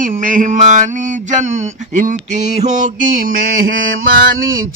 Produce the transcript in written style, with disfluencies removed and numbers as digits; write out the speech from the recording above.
मेहमानी जन, इनकी होगी मेहमानी।